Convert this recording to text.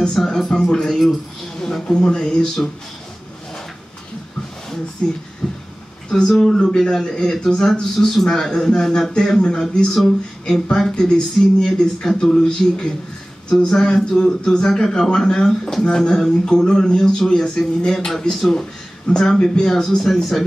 Apambola yo na nkombo na Yesu. Merci. Tozolobela, toza lisusu na terme na biso impact des signes eschatologiques. Toza kaka wana na mikolo nyonso ya séminaire na biso. Nzambe mpe azosalisa.